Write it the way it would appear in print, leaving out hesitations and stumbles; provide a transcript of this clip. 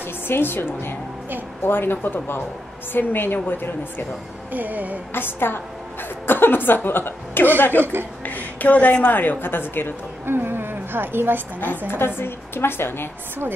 先週のね、終わりの言葉を鮮明に覚えてるんですけど、明日河野さんは兄弟周りを片付けると。はい、言いましたね。片付きましたよね。そう。